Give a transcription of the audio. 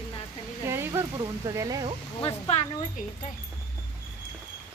केळी भरपूर उंच गेले हो. मस्त पानं होते काय.